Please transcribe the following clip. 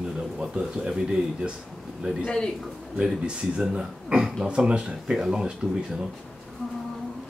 Into the water. So every day you just let it Let it go. Let it be seasoned lah. Now sometimes it take as long as 2 weeks. Oh.